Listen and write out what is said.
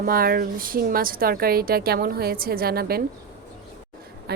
আমার শিং মাছ তরকারিটা কেমন হয়েছে জানাবেন। আর